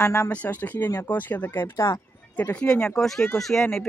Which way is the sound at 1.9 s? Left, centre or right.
Left.